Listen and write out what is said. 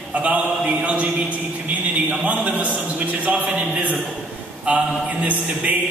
About the LGBT community among the Muslims, which is often invisible in this debate.